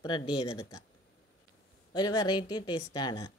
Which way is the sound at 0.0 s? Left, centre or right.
Centre.